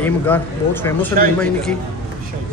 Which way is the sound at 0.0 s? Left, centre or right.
Centre.